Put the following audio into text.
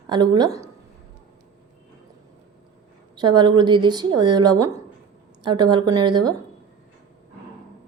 আলুগুলো। সব আলুগুলো দিয়ে দিচ্ছি, ওদের লবণ, আলুটা ভালো করে নেড়ে দেবো।